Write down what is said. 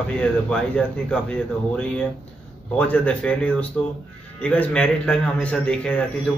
काफ़ी ज़्यादा पाई जाती है, काफ़ी ज़्यादा हो रही है, बहुत ज़्यादा फैल रही है दोस्तों। ये guys married life में हमेशा देखा जाती है, जो।